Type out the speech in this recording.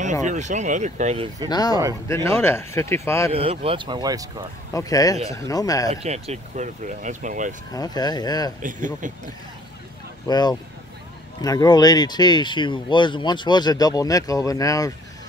Don't know if you ever saw my other car, the 55. No, didn't know that. 55. Yeah, well, that's my wife's car. Okay, it's a Nomad. I can't take credit for that. That's my wife's. Okay, yeah. Beautiful. Well, now girl Lady T, she once was a double nickel, but now